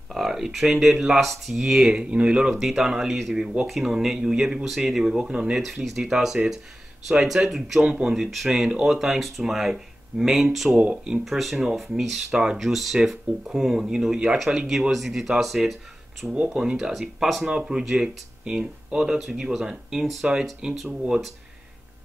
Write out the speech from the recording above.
It trended last year. You know, a lot of data analysts, they were working on it. You hear people say they were working on Netflix data sets. So I decided to jump on the trend, all thanks to my mentor in person of Mr. Joseph Okon. You know, he actually gave us the data set to work on it as a personal project in order to give us an insight into what